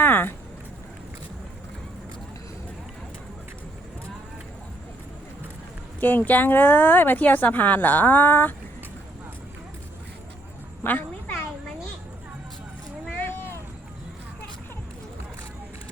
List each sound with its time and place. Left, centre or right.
0.0 s a sound: left
6.0 s speech: left
10.8 s a woman's voice: left
13.1 s vehicle: left